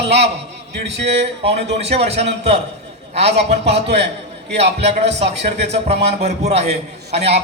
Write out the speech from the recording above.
लाभ 150 175 वर्षानंतर आज आपण पाहतोय की आपल्याकडे साक्षरतेचं प्रमाण भरपूर आहे आणि.